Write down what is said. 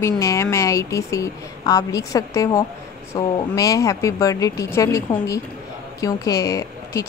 भी नेम है, ETC आप लिख सकते हो। सो मैं happy birthday teacher लिखूँगी क्योंकि।